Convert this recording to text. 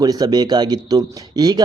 ಗೊಳಿಸಬೇಕಾಗಿತ್ತು. ಈಗ.